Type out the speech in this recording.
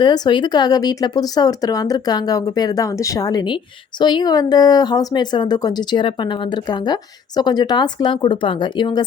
So இதுக்காக வீட்டில் புதுசாக ஒருத்தர் வந்திருக்காங்க. அவங்க பேர் தான் வந்து ஷாலினி. ஸோ இவங்க வந்து ஹவுஸ்மேட்ஸை வந்து கொஞ்சம் சியரப் பண்ண வந்திருக்காங்க. ஸோ கொஞ்சம் டாஸ்க்லாம் கொடுப்பாங்க. இவங்க.